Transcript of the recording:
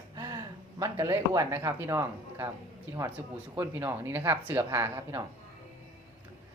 มันก็เลยอ้วนนะครับ พี่น้องครับคิดฮอดสุผู้สุคนพี่น้องนี่นะครับ เสื้อผ้าครับพี่น้อง